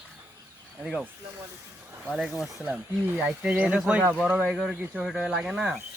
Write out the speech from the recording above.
এদিকে আও। ওয়ালাইকুম আসসালাম। কি আইতে যাইতেছো? বড় ভাই করে কি চোখে টোখে লাগে না?